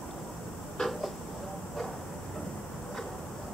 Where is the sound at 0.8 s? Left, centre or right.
Centre.